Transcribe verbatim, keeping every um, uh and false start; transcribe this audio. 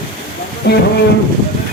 Even.